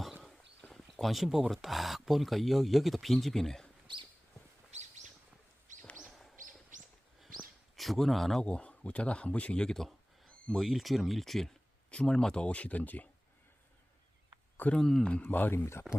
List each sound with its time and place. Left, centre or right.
0.0 s horse: centre
0.7 s a sound: centre
1.2 s speech: centre
7.8 s speech: centre
8.4 s speech: left
10.5 s speech: centre; by 13.1 s left
14.8 s speech: centre
15.2 s speech: left
15.5 s speech: left